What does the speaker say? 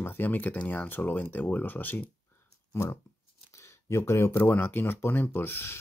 Me hacía a mí que tenían solo 20 vuelos o así. Bueno, yo creo, pero bueno, aquí nos ponen pues.